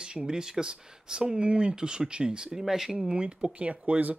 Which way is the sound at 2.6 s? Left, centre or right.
Centre.